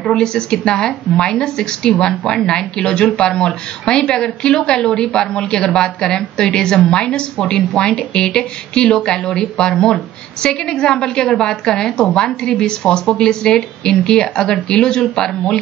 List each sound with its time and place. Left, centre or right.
0.1 s a woman's voice: centre